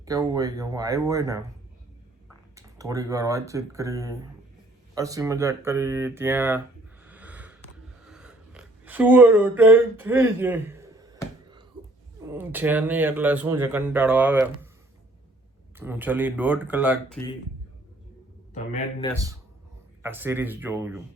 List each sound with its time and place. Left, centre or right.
0.0 s speech: centre
2.6 s speech: centre
7.0 s snort: centre
8.0 s a sound: centre
12.3 s speech: centre
15.8 s speech: centre
18.5 s speech: left
20.0 s speech: centre